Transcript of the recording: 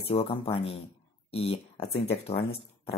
ICO компании и оценить актуальность.